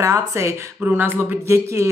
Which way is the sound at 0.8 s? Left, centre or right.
Right.